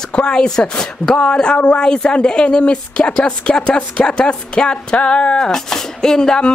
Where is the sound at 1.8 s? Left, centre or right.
Centre.